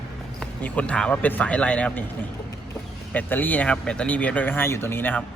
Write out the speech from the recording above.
มีคนถามว่าเป็นสายอะไรนะครับนี่ แบตเตอรี่นะครับ แบตเตอรี่ VF 5อยู่ตรงนี้นะครับ